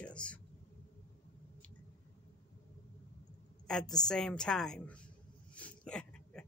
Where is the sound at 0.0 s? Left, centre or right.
Centre.